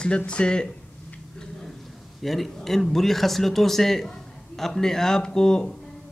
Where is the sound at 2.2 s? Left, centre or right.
Centre.